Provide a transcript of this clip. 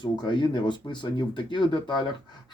України розписані в таких деталях.